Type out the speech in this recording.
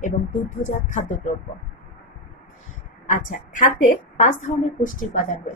এবং দুগ্ধজাত খাদ্যদ্রব্য। আচ্ছা, খাদ্যে 5 ধরনের পুষ্টি উপাদান রয়েছে।